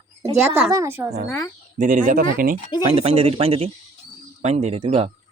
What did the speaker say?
জেতা। না সহজে না। দিদি জেতা থাকেনি, পাইন দে, পাইন দে, পাইন দে, পাইন দে রে তুই।